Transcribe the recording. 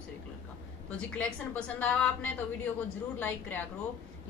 दूसरे कलर का। तो जी कलेक्शन पसंद आया आपने तो वीडियो को जरूर लाइक करया करो।